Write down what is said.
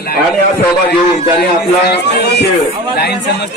आणि हा सहभाग घेऊन त्यांनी आपला खेळ. लाईन समज.